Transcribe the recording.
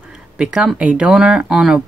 Become a donor on our